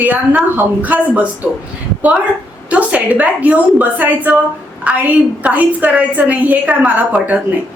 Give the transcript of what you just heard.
स्त्रियांना हमखास बसतो, पण तो सेटबॅक घेऊन बसायचं आणि काहीच करायचं नाही हे काय मला पटत नाही.